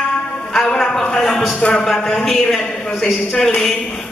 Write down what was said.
Wala po ang kanilang pastor, but here at si Sister Lynn.